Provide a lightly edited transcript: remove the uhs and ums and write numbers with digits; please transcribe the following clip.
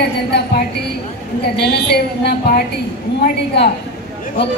Janata party ఇంకా Janasena party ఉమ్మడిగా.